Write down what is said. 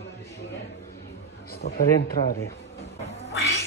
Sto per entrare.